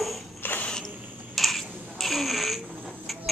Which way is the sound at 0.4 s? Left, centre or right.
Left.